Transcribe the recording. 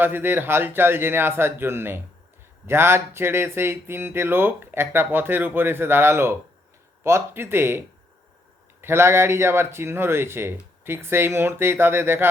বাসীদের হালচাল জেনে আসার জন্যে। জাহাজ ছেড়ে সেই তিনটে লোক একটা পথের উপর এসে দাঁড়ালো। পথটিতে ঠেলাগাড়ি যাবার চিহ্ন রয়েছে। ঠিক সেই মুহূর্তেই তাদের দেখা।